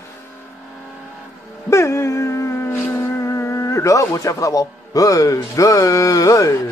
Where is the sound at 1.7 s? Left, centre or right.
Left.